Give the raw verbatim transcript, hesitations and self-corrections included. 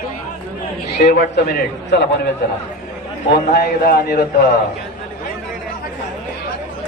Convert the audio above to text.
शेवटचं मिनिट. चला पनवेल, चला. पुन्हा एकदा अनिरुद्ध.